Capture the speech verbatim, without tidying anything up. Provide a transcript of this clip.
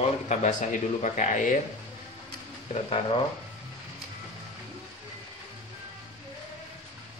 Kita basahi dulu pakai air. Kita taruh.